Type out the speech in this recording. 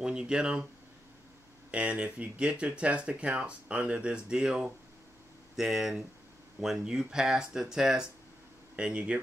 When you get them. And if you get your test accounts under this deal, then when you pass the test and you get